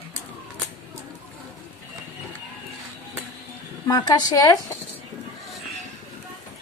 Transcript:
মাখা শেষ।